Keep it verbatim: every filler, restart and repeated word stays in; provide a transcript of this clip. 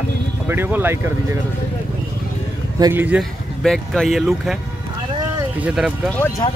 और वीडियो को लाइक कर दीजिएगा दोस्तों। देख लीजिए बैक का ये लुक है पीछे तरफ का।